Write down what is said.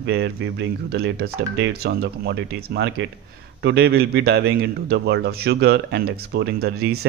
Where we bring you the latest updates on the commodities market. Today we'll be diving into the world of sugar and exploring the recent